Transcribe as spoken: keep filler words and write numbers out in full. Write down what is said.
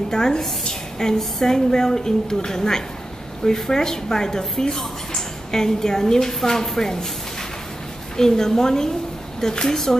Danced and sang well into the night, refreshed by the feast and their newfound friends. In the morning, the three soldiers.